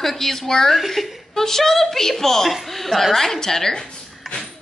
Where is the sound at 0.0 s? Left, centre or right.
Centre.